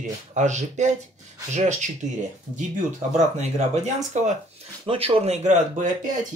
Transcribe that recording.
HG5, GH4. Дебют, обратная игра Бодянского. Но черные играют BA5.